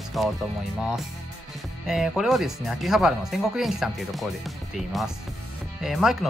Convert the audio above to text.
使おうと思います。これはですね、秋葉原の戦国電機さんというところで売っています。マイクの